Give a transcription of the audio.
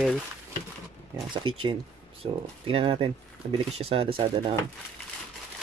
Yan, sa kitchen. So, tingnan natin. Nabili ko siya sa Lazada ng